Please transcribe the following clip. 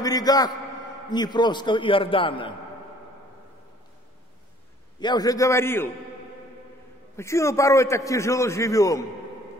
Берегах Днепровского Иордана. Я уже говорил, почему порой так тяжело живем.